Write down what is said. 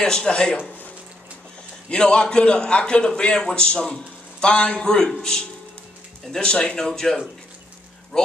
To help. You know, I could have been with some fine groups, and this ain't no joke.